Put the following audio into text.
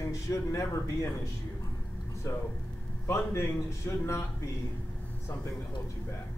Should never be an issue. So funding should not be something that holds you back.